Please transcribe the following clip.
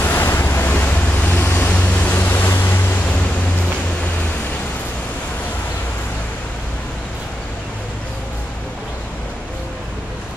(no speech)